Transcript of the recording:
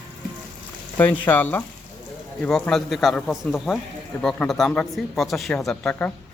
তো ইনশাআল্লাহ এই বকনা যদি কারোর পছন্দ হয়, এই বকনাটার দাম রাখছি 85,000 টাকা।